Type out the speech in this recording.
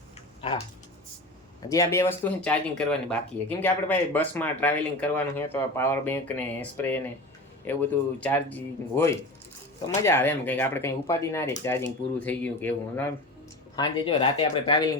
હા, હજી આ બે વસ્તુ છે ચાર્જિંગ કરવાની બાકી છે, કેમ કે આપણે ભાઈ બસમાં ટ્રાવેલિંગ કરવાનું છે તો પાવર બેંક ને સ્પ્રે ને એવું બધું ચાર્જિંગ હોય તો મજા આવે એમ, કંઈક આપણે કંઈ ઉપાધિ ના રહે ચાર્જિંગ પૂરું થઈ ગયું કે એવું. સાંજે જો રાતે આપણે ટ્રાવેલિંગ.